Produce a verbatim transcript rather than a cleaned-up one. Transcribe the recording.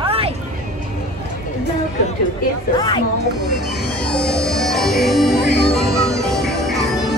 Welcome to It's a Small World.